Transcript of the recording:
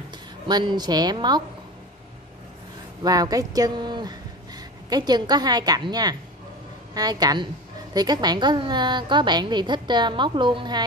Mình sẽ móc vào cái chân có hai cạnh nha, hai cạnh. Thì các bạn có bạn thì thích móc luôn hai.